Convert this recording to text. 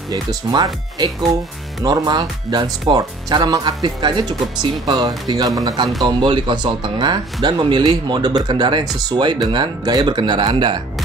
yaitu Smart, Eco, Normal, dan Sport. Cara mengaktifkannya cukup simpel, tinggal menekan tombol di konsol tengah dan memilih mode berkendara yang sesuai dengan gaya berkendara Anda.